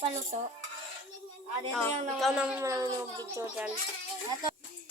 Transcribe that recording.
Paluto. Ah, dito yung Oh, ikaw na muna mag-video dyan. Ito.